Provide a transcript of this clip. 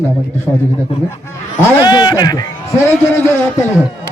আমাকে একটু সহযোগিতা করবেন। আর একজন স্যারের জন্য জোরে হাততালি হোক।